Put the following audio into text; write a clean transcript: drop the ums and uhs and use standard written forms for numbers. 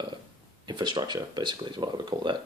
infrastructure, basically, is what I would call that.